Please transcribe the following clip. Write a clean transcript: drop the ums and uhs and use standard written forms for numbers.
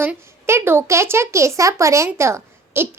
ते डोक्याच्या केसापर्यंत.